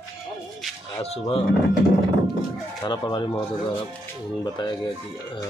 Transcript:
आज सुबह थाना प्रभारी महोदय द्वारा बताया गया कि।